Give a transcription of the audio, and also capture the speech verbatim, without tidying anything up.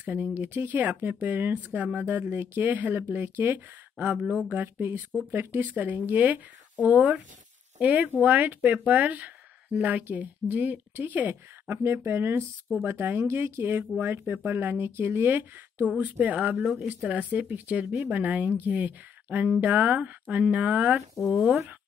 करेंगे, ठीक है। अपने पेरेंट्स का मदद लेके, हेल्प लेके आप लोग घर पे इसको प्रैक्टिस करेंगे और एक वाइट पेपर लाके जी, ठीक है, अपने पेरेंट्स को बताएंगे कि एक वाइट पेपर लाने के लिए, तो उस पे आप लोग इस तरह से पिक्चर भी बनाएंगे, अंडा, अनार और।